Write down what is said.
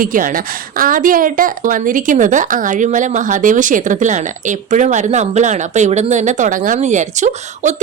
ാണ്. ആദ്യമായിട്ട് വന്നിരിക്കുന്നത് ആഴിമല മഹാദേവ ക്ഷേത്രത്തിലാണ്. എപ്പോഴും വരുന്ന അമ്പലമാണ്. അപ്പോൾ ഇവിടെ നിന്ന് തന്നെ തുടങ്ങാമെന്ന് വിചാരിച്ചു. ഒത്തിരി